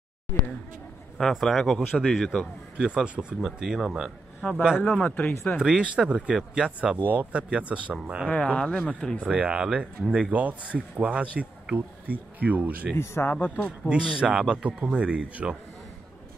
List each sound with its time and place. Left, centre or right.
1.3 s speech: centre
1.9 s speech: centre
2.1 s speech: centre
2.9 s speech: centre
3.3 s speech: centre
4.4 s a man's voice: left
5.6 s speech: centre
7.1 s speech: right
7.9 s speech: centre
8.3 s speech: left
9.2 s speech: centre
13.0 s speech: left
13.3 s speech: left
13.7 s speech: right